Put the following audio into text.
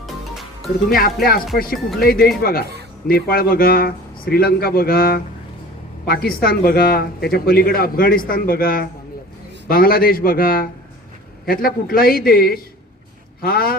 तर तुम्ही आपल्या आसपासचे कुठलाही देश बघा, नेपाळ बघा, श्रीलंका बघा, पाकिस्तान बघा, त्याच्या पलीकडे अफगाणिस्तान बघा, बांगलादेश बघा, ह्यातला कुठलाही देश हा.